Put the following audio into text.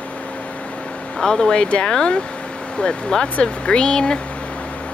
All the way down with lots of green.